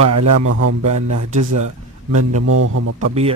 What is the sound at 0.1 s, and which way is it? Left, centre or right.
A man's voice, right.